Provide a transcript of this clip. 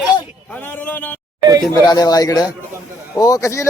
कोथिंबीर आले बघा इकडे. ओ, कशी?